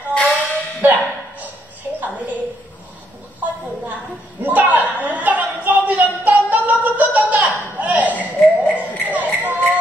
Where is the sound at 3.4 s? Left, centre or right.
Right.